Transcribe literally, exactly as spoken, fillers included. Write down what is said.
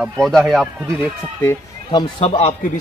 पौधा है, आप खुद ही देख सकते हैं। तो हम सब आपके बीच।